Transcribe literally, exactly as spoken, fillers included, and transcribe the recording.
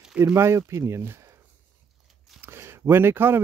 In my opinion, when economy